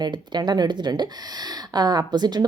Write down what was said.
രണ്ടെണ്ണം എടുത്തിട്ടുണ്ട്. അപ്പൂസിട്ടുണ്ട്.